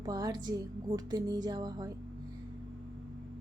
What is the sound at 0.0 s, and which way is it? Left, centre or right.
Music, centre.